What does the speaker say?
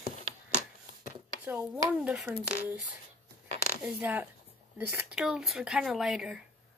So one difference is that the Skittles are kind of lighter.